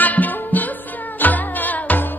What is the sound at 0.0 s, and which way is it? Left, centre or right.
Music, left.